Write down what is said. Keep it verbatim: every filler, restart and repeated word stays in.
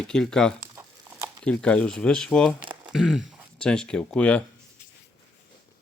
Kilka, kilka już wyszło. Część kiełkuje.